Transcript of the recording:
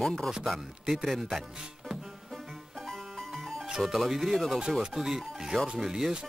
Rostand té 30 anys. Sota la vidriera del seu estudi, Georges Méliès.